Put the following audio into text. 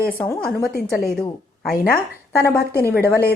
అనుమతించలేదు. అయినా తన భక్తిని విడవలేదు.